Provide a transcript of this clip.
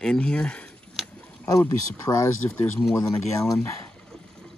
In here. I would be surprised if there's more than a gallon.